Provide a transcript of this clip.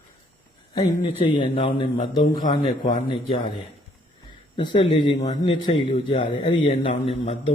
အဲ့နှစ်ထိတ်ရဲ့နောက်နဲ့မှာသုံးခါနဲ့ခွာနှစ်ကြတယ်24ချိန်မှာနှစ်ထိတ်လို့ကြတယ်အဲ့ဒီရဲ့နောက်နဲ့မှာ